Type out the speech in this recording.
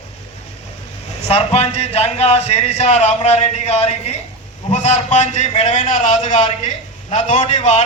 సర్పంచ్ జంగా శిరీష రామరారెడ్డి గారికి, ఉప సర్పంచ్ మెడమైన రాజు గారికి, నా తోటి.